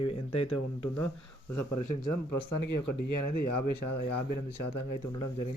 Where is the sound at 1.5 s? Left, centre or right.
Left.